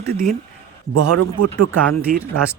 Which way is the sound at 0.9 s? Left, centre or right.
Right.